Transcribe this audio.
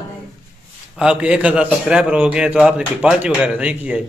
आपके 1000 सब्सक्राइबर हो गए तो आपने कोई पार्टी वगैरह नहीं की है?